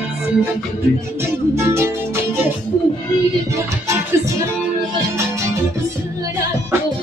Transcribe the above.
Kesabaran.